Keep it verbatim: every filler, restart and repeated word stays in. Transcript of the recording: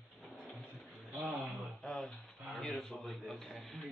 Oh, Oh, beautiful. Okay.